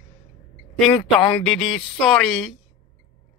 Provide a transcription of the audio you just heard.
टिंग टोंग दीदी सॉरी।